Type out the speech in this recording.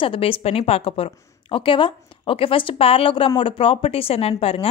அதை பேஸ் பண்ணி பார்க்க போகிறோம். ஓகேவா? ஓகே, ஃபஸ்ட்டு பேரலோகிராமோட ப்ராப்பர்ட்டிஸ் என்னன்னு பாருங்கள்.